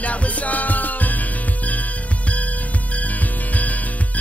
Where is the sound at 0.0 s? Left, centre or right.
Left.